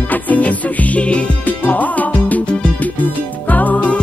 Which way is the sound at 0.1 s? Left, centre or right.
Left.